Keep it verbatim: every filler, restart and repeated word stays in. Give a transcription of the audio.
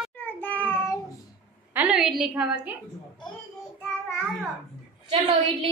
હાલો ઈડલી ખાવા કે? ચલો ઈડલી.